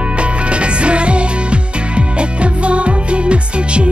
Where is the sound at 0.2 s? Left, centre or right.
Right.